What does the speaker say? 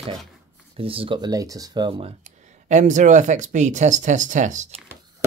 Okay, because this has got the latest firmware. M0FXB, test, test, test.